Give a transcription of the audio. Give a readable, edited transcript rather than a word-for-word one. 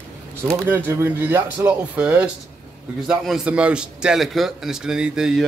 So what we're going to do, we're going to do the axolotl first, because that one's the most delicate and it's going to need the